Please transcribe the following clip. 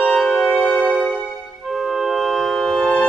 (no speech)